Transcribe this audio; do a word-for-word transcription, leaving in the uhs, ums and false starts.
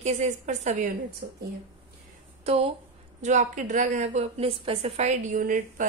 से इस पर सब यूनिट्स होती हैं। तो जो आपकी ड्रग है वो अपने स्पेसिफाइड यूनिट पर।